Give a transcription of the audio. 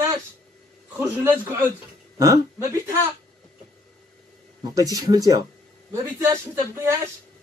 تخرج ولا تقعد. ها؟ ما بيتها. ما بقيتيش حملتيها؟ ما بيتهاش، ما تبغيهاش.